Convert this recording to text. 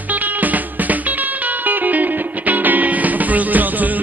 (no speech)